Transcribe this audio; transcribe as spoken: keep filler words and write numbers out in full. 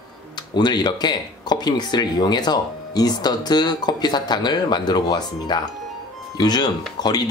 오늘 이렇게 커피 믹스를 이용해서 인스턴트 커피 사탕을 만들어 보았습니다. 요즘 거리